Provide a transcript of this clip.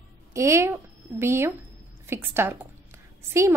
ஏ பியும் ஃபிக்ஸ்டாக இருக்கும், சி.